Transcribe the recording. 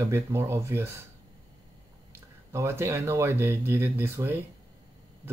A bit more obvious. Now I think I know why they did it this way.